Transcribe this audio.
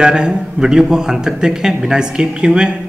जा रहे हैं। वीडियो को अंत तक देखें बिना स्किप किए हुए।